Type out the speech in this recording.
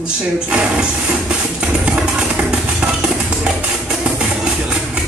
De CO2.